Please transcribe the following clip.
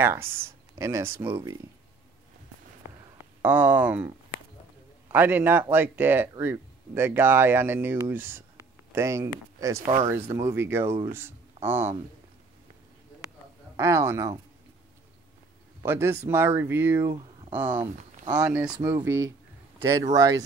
Ass in this movie. I did not like that the guy on the news thing as far as the movie goes. I don't know. But this is my review on this movie, Dead Rising.